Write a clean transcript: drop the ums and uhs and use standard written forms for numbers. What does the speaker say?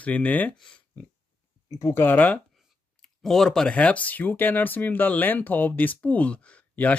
ने पुकारा, और perhaps you can not swim the length of this pool, या।